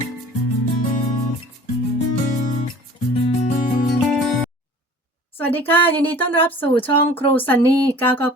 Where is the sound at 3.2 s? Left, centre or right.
Left.